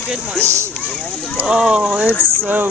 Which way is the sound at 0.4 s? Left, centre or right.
Right.